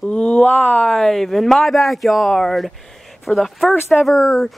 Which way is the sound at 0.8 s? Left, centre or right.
Centre.